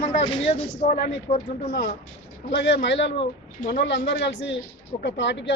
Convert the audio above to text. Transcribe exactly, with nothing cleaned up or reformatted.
వినియోగించుకోవాలని కోరుకుంటున్నా. అలాగే మహిళలు మనోళ్ళు అందరూ కలిసి ఒక తాటికి.